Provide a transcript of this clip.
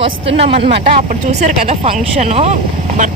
వస్తున్నాం అనమాట. అప్పుడు చూసారు కదా ఫంక్షను.